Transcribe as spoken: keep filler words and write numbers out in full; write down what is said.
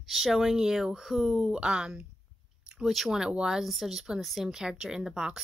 showing you who, um, which one it was instead of just putting the same character in the box.